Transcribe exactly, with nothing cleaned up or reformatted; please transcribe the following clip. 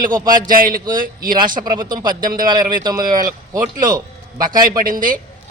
ఉపాధ్యాయులకు ఈ రాష్ట్ర ప్రభుత్వం పద్దెనిమిది వేల ఇరవై తొమ్మిది వేల కోట్లు బకాయి పడింది.